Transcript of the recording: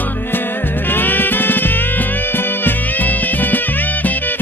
(no speech)